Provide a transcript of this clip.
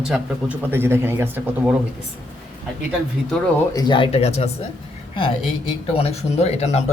হচ্ছে আপনার কচু পাতা। এই যে দেখেন এই গাছটা কত বড় হইতেছে। আর এটার ভিতরেও এই যে আরেকটা গাছ আছে, হ্যাঁ, এইটা অনেক সুন্দর। এটার নামটা।